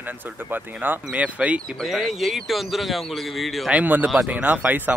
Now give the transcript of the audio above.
என்னன்னு சொல்லிட்டு பார்த்தீங்கன்னா May 5. இப்போ மே 8 வந்துருங்க உங்களுக்கு வீடியோ. டைம் வந்து பார்த்தீங்கன்னா 5:07.